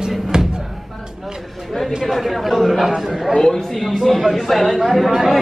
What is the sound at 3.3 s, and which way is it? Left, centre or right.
Speech, centre.